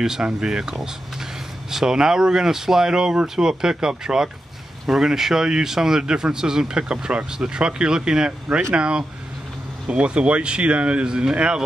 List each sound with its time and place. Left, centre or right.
0.0 s speech: centre
8.5 s speech: right